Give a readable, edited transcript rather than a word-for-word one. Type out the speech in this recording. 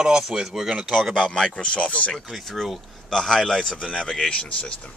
Start off with, we're going to talk about Microsoft Sync. Quickly through the highlights of the navigation system.